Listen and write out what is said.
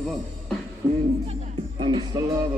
I'm Mr. Lover.